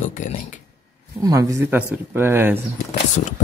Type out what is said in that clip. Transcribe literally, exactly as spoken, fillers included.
O que, nem? Uma visita surpresa. Visita surpresa.